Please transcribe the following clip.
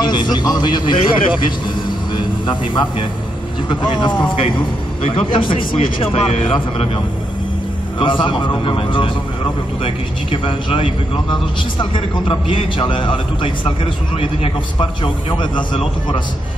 Jeżeli on wyjdzie, to jest bezpieczny na tej mapie przeciwko tym jednostkom z gate'ów. No i to też tak kupuje, więc tutaj razem robią to samo w tym momencie. Robią tutaj jakieś dzikie węże i wygląda to 3 stalkery kontra 5, ale tutaj stalkery służą jedynie jako wsparcie ogniowe dla zelotów oraz